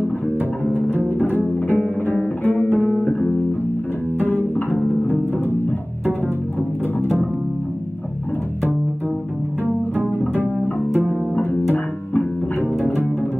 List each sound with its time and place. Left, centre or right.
0.7 s music: left
4.2 s music: left
10.3 s music: right
11.3 s music: left